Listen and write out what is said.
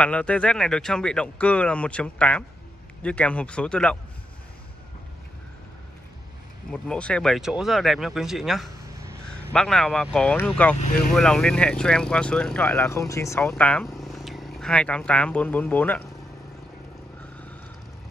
Bản LTZ này được trang bị động cơ là 1.8 đi kèm hộp số tự động. Một mẫu xe 7 chỗ rất là đẹp nha quý anh chị nhé. Bác nào mà có nhu cầu thì vui lòng liên hệ cho em qua số điện thoại là 0968 288 444 ạ.